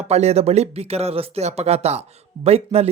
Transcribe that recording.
ಪಾಳ್ಯದ ಬಳಿ ಭೀಕರ ರಸ್ತೆ ಅಪಘಾತ. ಬೈಕ್ನಲ್ಲಿ.